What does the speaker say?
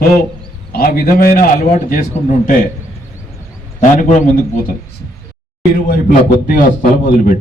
So ఆ విధమైన అలవాటు చేసుకుంటుంటే దాన్ని కూడా ముందుకు పోతుంది. ఇరువైపులా కొద్దిగా స్థలం వదిలిపెట్టి.